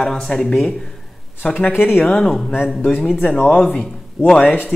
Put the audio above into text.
À Série B. Só que naquele ano, né, 2019, o Oeste